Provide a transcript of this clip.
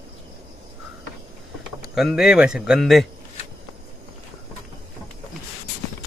गन्दे भएछ गन्दे।